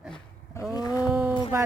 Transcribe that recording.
โอ้บ้าน